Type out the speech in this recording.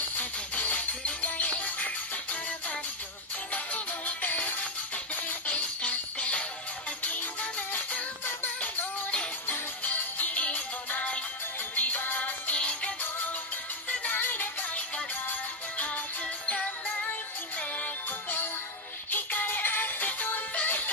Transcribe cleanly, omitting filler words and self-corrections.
風に繰り返し絡まるよ気持ちの糸ね、いつだって諦めたままのリスキリもないふりはしても繋いでたいから外さない決め事。惹かれ合って存在。